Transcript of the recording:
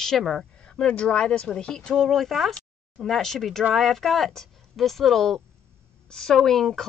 Shimmer. I'm going to dry this with a heat tool really fast, and that should be dry. I've got this little sewing